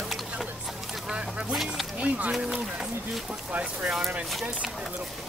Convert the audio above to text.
We do put fly spray on them, and you guys see the little.